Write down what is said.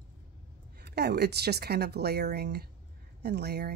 Yeah, it's just kind of layering and layering.